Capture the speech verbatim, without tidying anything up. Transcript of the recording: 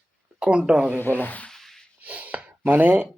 কোনটা হবে বলো? মানে।